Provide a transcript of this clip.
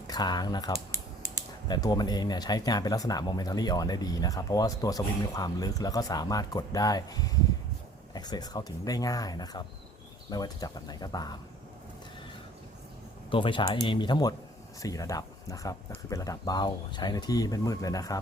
ค้างนะครับ แต่ตัวมันเองเนี่ยใช้งานเป็นลักษณะ momentary on ได้ดีนะครับ เพราะว่าตัวสวิตช์มีความลึกแล้วก็สามารถกดได้ access เข้าถึงได้ง่ายนะครับ ไม่ว่าจะจับแบบไหนก็ตาม ตัวไฟฉายเองมีทั้งหมด 4 ระดับนะครับ ก็คือเป็นระดับเบาใช้ในที่มืดๆเลยนะครับ